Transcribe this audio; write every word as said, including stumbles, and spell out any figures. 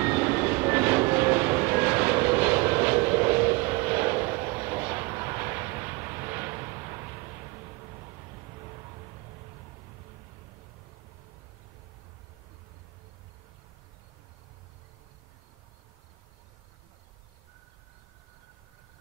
(no speech)